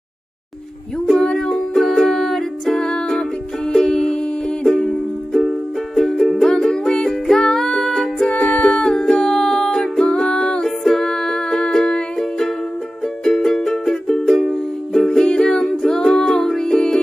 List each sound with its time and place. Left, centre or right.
1.1 s music: centre
2.8 s music: centre
8.3 s music: left
13.2 s music: centre